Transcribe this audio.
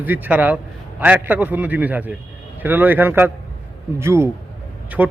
মসজিদ ছাড়াও আর একটা খুব সুন্দর জিনিস আছে, সেটা হলো এখানকার জু। ছোট।